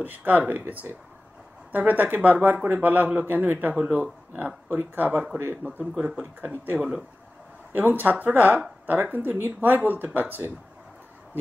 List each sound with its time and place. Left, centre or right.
0.0 s a man's voice: right
6.8 s speech: centre
7.7 s speech: right